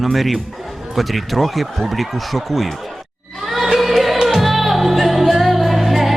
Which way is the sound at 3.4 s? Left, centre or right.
Centre.